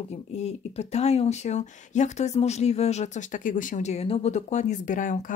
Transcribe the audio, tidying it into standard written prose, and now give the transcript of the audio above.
II i pytają się, jak to jest możliwe, że coś takiego się dzieje. No bo dokładnie zbierają